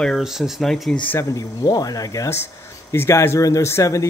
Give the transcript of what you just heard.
Players since 1971, I guess. These guys are in their 70s.